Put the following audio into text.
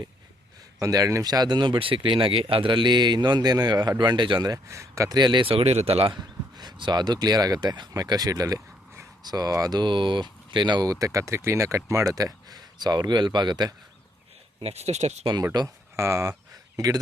ಒಂದು 2 ನಿಮಿಷ ಅದನ್ನು ಬಿಡಿಸಿ ಕ್ಲೀನಾಗಿ. ಅದರಲ್ಲಿ ಇನ್ನೊಂದೇನು ಅಡ್ವಾಂಟೇಜ್ ಅಂದರೆ, ಕತ್ರಿಯಲ್ಲಿ ಸೊಗಡಿರುತ್ತಲ್ಲ, ಸೊ ಅದು ಕ್ಲಿಯರ್ ಆಗುತ್ತೆ ಮೈಕ್ರೋ ಶೀಲ್ಡಲ್ಲಿ. ಸೊ ಅದು ಕ್ಲೀನಾಗಿ ಹೋಗುತ್ತೆ, ಕತ್ರಿ ಕ್ಲೀನಾಗಿ ಕಟ್ ಮಾಡುತ್ತೆ. ಸೊ ಅವ್ರಿಗೂ ಹೆಲ್ಪ್ ಆಗುತ್ತೆ. ನೆಕ್ಸ್ಟ್ ಸ್ಟೆಪ್ಸ್ ಬಂದ್ಬಿಟ್ಟು ಗಿಡದ.